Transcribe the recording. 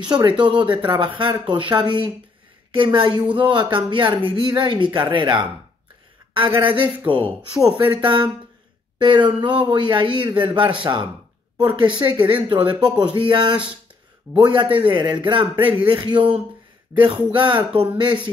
Y sobre todo de trabajar con Xavi, que me ayudó a cambiar mi vida y mi carrera. Agradezco su oferta, pero no voy a ir del Barça, porque sé que dentro de pocos días voy a tener el gran privilegio de jugar con Messi.